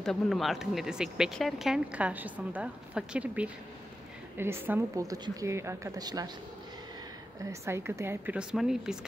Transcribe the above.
Adamını mı artık ne desek beklerken karşısında fakir bir ressamı buldu. Çünkü arkadaşlar saygıdeğer Pirosmani biz.